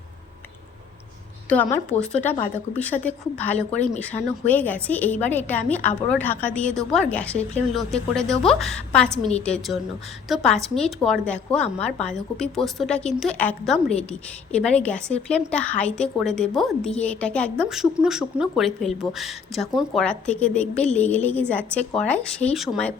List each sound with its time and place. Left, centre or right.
1.5 s a woman's voice: centre